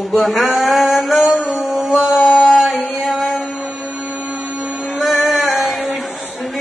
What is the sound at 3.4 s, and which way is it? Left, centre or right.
Music, centre.